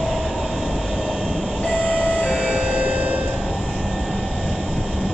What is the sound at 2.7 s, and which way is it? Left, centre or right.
Music, right.